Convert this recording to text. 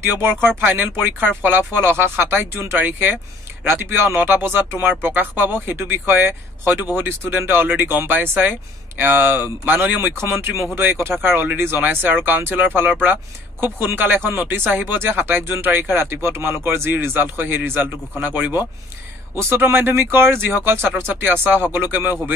দ্বিতীয় বৰ্ষৰ ফাইনেল পৰীক্ষাৰ ফলাফল অহা 27 জুন তাৰিখে ৰাতিপুৱা 9টা বজাত তোমাৰ প্ৰকাশ পাব। সেইটো বিষয়ে হয়তো বহুত ষ্টুডেণ্টে অলৰেডি গম পাইছাই। মাননীয় মুখ্যমন্ত্ৰী মহোদয়ে এই কথাষাৰ অলৰেডি জনাইছে আৰু কাউন্সিলৰ ফালৰ পৰা খুব সোনকালে এখন নটিচ আহিব যে 27 জুন তাৰিখে ৰাতিপুৱা তোমালোকৰ যি ৰিজাল্ট হয়, সেই ৰিজাল্টটো ঘোষণা কৰিব। উচ্চতৰ মাধ্যমিকৰ যিসকল ছাত্ৰ ছাত্ৰী আছা, সকলোকে মই শুভেচ্ছা।